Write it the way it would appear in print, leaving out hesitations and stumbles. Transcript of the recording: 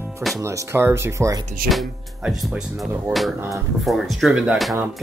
For some nice carbs before I hit the gym, I just placed another order on performancedriven.com.